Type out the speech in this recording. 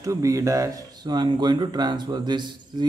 To B dash. So I am going to transfer this.